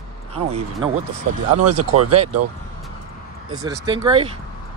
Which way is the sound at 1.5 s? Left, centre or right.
Right.